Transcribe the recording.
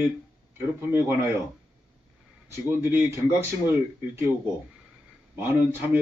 괴롭힘에 관하여 직원들이 경각심을 일깨우고 많은 참여.